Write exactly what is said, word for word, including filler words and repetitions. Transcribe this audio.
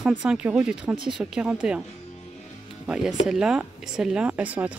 trente-cinq euros du trente-six au quarante et un. Ouais, il y a celle-là et celle-là, elles sont à